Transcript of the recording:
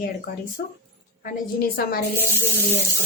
Add કરીશું અને ઝીણી સમારેલી એક ડુંગળી એડ.